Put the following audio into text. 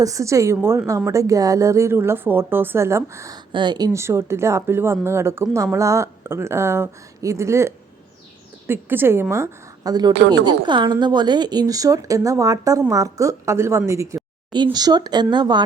Press ചെയ്യുമ്പോൾ നമ്മുടെ ഗാലറിയിലുള്ള ഫോട്ടോസെല്ലാം ഇൻഷോട്ടിലെ ആപ്പിൽ വന്ന് കിടക്കും. നമ്മൾ ആ ഇതിൽ ടിക്ക് ചെയ്യുമ്പോൾ അതിലോട്ട് ഇതിൽ കാണുന്ന പോലെ ഇൻഷോട്ട് എന്ന വാട്ടർ മാർക്ക് അതിൽ വന്നിരിക്കും. ഇൻഷോട്ട് എന്ന.